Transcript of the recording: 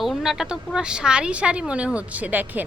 ওড়নাটা তো পুরো শাড়ি শাড়ি মনে হচ্ছে, দেখেন।